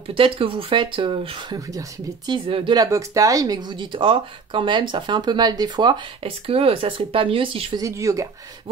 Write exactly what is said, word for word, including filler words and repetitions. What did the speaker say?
Peut-être que vous faites, euh, je vais vous dire des bêtises, de la boxe thaï, mais que vous dites, oh, quand même, ça fait un peu mal des fois, est-ce que ça serait pas mieux si je faisais du yoga?